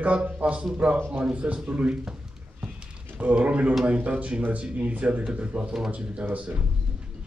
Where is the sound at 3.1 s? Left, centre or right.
Right.